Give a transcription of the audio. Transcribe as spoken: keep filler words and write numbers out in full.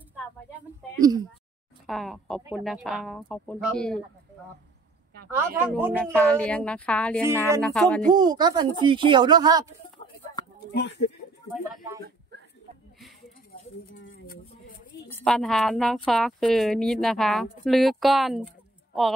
ค่ะ ขอบคุณนะคะ ขอบคุณที่ เอาทาง คุณลุงนะคะ เลี้ยงนะคะ เลี้ยงน้ำนะคะวันนี้ ชมพูกับอันสีเขียวด้วยครับ ปัญหานะคะคือนิดนะคะหรือก้อนออก